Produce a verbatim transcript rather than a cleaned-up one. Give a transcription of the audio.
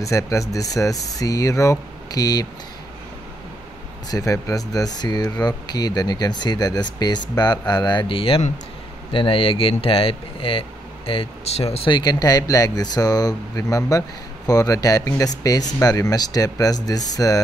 I press this uh, zero key. So if I press the zero key, then you can see that the space bar R I D M. Then I again type A H O. So you can type like this. So remember, for uh, typing the space bar, you must uh, press this uh,